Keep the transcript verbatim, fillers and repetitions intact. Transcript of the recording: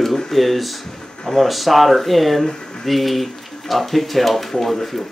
Is I'm gonna solder in the uh, pigtail for the fuel.